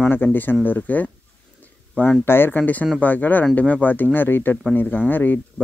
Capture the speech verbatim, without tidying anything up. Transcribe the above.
கண்டிஷனில் இருக்குது. Tyre condition பார்க்கல ரெண்டுமே பார்த்தீங்கன்னா ரீடட் பண்ணியிருக்காங்க. ரீ.